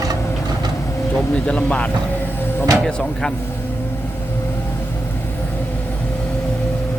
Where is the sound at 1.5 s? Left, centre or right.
Centre.